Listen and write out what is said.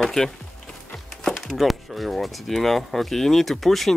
Okay, I'm gonna show you what to do now. Okay, you need to push in